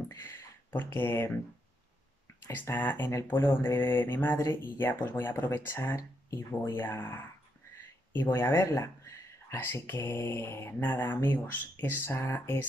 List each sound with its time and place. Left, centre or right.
0.1 s speech: left
2.5 s speech: left